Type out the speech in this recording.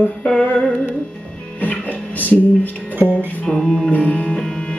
Her that seems to pour from me.